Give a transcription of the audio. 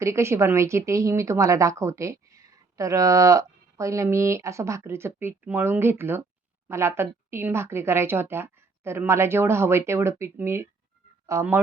कशी बनवायची तेही मी तुम्हाला दाखवते. तर पहिलं मी असं भाकरीचं पीठ मळून घेतलं. मला आता 3 भाकरी करायच्या होत्या, तर मला जेवढं हवं आहे तेवढं पीठ मी मळून.